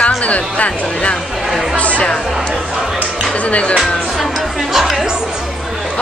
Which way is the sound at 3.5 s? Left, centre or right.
Left.